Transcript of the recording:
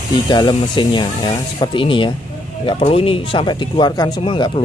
di dalam mesinnya ya, seperti ini ya. Nggak perlu ini sampai dikeluarkan semua, nggak perlu.